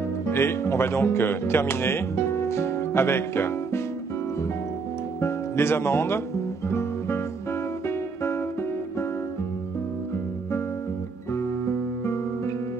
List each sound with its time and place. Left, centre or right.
0.3 s speech: left
5.2 s guitar: left
7.8 s music: left
11.3 s music: left